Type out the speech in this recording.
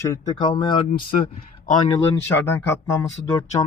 Şeritte kalma yardımcısı, aynaların içeriden katlanması, 4 cam.